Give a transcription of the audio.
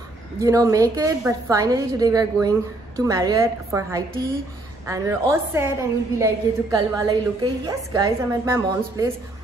you know, make it. But finally today we are going to Marriott for high tea and we're all set, and you'll be like, ye to kal wala hi look hai. Yes guys, I'm at my mom's place.